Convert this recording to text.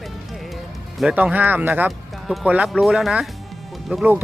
เลยต้องห้ามนะครับ ทุกคนรับรู้แล้วนะ ลูกๆ